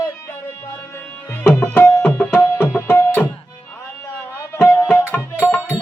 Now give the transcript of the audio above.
கரை பாருமென்று.